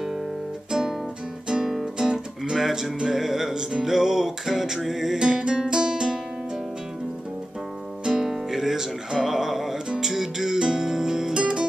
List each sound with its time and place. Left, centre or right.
0.7 s guitar: centre
1.5 s music: centre
8.0 s music: centre